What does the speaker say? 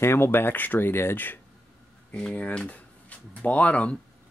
Camelback straight edge, and bottom.